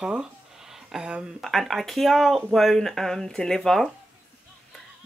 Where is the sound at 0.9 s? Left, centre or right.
Centre.